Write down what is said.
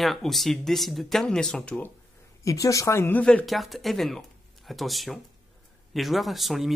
Ou s'il décide de terminer son tour, il piochera une nouvelle carte événement. Attention, les joueurs sont limités.